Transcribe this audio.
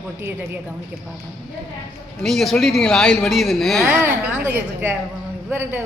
பொட்டியை சரியாக கவனிக்க பார்க்கணும். நீங்கள் சொல்லிட்டீங்களா ஆயில் வடியுதுன்னு? நாங்கள் இவர்கிட்ட.